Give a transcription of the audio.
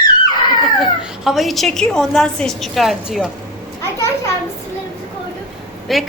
Havayı çekiyor, ondan ses çıkartıyor. Arkadaşlar, mısırlarımızı koyduk. Ve